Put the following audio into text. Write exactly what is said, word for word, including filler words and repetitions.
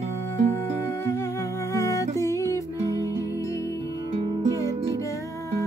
Let the evening get me down.